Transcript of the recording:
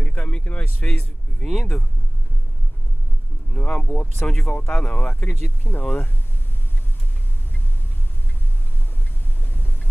Aquele caminho que nós fez vindo não é uma boa opção de voltar não. Eu acredito que não, né?